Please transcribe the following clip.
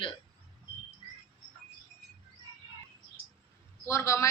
पोरग.